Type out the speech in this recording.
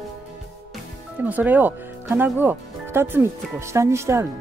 でもそれを金具を2つ3つこう下にしてあるの。